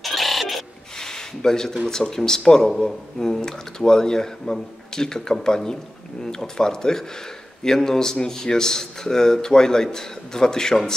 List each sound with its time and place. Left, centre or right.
0.0 s printer: centre
0.9 s a sound: centre
1.9 s speech: centre